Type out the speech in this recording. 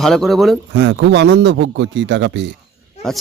ভালো করে বলুন। হ্যাঁ, খুব আনন্দ ভোগ করছি এই টাকা পেয়ে। আচ্ছা।